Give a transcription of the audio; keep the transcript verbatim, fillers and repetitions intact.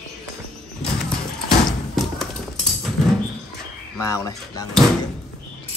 Màu này đang.